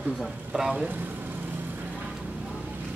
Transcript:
ទូរស័ព្ទប្រើវា។